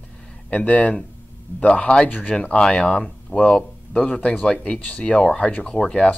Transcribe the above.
And then the hydrogen ion, well, those are things like HCl or hydrochloric acid.